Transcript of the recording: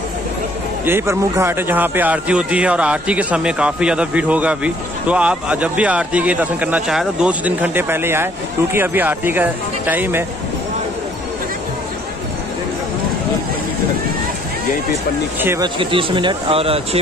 यही प्रमुख घाट है जहाँ पे आरती होती है और आरती के समय काफ़ी ज़्यादा भीड़ होगा अभी। तो आप जब भी आरती के दर्शन करना चाहें तो 2 से 3 घंटे पहले आए, क्योंकि अभी आरती का टाइम है यहीं पे पन्नी 6:30 और 6।